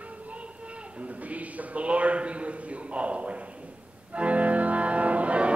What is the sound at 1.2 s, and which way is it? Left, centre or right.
A man's voice, right.